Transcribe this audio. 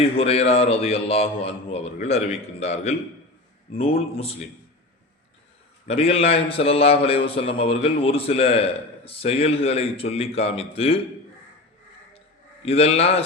ஹுரைரா ரலியல்லாஹு அன்ஹு அவர்கள் அறிவிக்கின்றார்கள். நூல் முஸ்லிம். நபிகள் நாயகம் ஸல்லல்லாஹு அலைஹி வஸல்லம் அவர்கள் ஒரு சில செயல்களை சொல்லி காமித்து, இதெல்லாம்